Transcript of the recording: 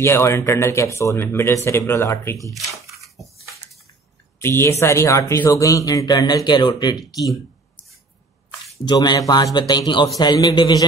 और internal capsule में middle cerebral artery की। तो ये सारी आर्टरीज हो गई इंटरनल कैरोटिड की, जो मैंने 5 बताई थी। ऑफ्थैल्मिक डिवीजन।